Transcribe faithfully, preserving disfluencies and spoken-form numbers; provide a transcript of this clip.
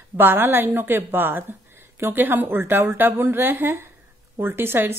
बारह लाइनों के बाद, क्योंकि हम उल्टा उल्टा बुन रहे हैं, उल्टी साइड।